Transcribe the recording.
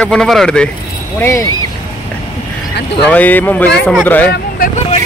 पुन्हा परवडते. पुणे. हे मुंबईचा समुद्र आहे. मुंबई.